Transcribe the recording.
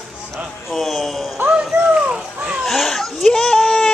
Oh. Oh no! Yay!